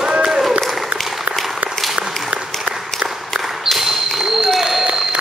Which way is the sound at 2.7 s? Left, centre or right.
Right.